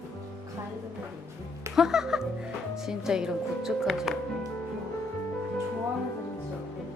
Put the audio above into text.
가이드북이 있네. 진짜 이런 굿즈까지 있네. 좋아하는 애들은 진짜.